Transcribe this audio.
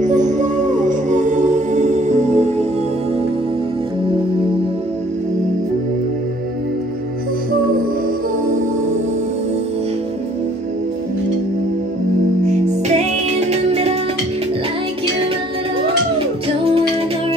Stay in the middle, like you a little. Don't wanna.